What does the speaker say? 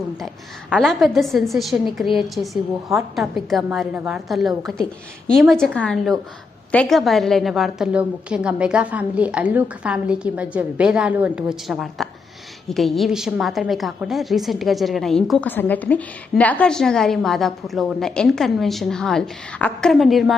ఉంటాయి. అలా పెద్ద సెన్సేషన్ని క్రియేట్ చేసి ఓ హాట్ టాపిక్గా మారిన వార్తల్లో ఒకటి ఈ మధ్య కాలంలో తెగ వైరల్ అయిన వార్తల్లో ముఖ్యంగా మెగా ఫ్యామిలీ అల్లు ఫ్యామిలీకి మధ్య విభేదాలు అంటూ వచ్చిన వార్త. ఇక ఈ విషయం మాత్రమే కాకుండా రీసెంట్గా జరిగిన ఇంకొక సంఘటన, నాగార్జున గారి మాదాపూర్లో ఉన్న N convention hall అక్రమ నిర్మాణం.